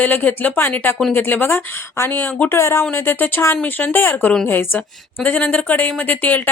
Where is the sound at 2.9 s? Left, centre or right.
Left.